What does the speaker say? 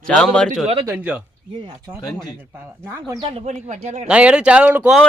சாம்பார் சோறு. கஞ்சா. நான் கொண்டாந்து போய் வட்டியால. நான் எடுத்து சாப்பிட கோவம்.